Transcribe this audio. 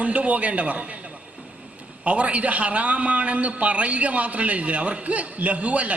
കൊണ്ടുപോകേണ്ടവർ. അവർ ഇത് ഹറാമാണെന്ന് പറയുക മാത്രമല്ല ചെയ്തത്, അവർക്ക് ലഹുവല്ല.